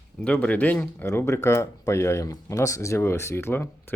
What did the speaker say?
Добрий день, рубрика "Паяєм". У нас з'явилося світло. Це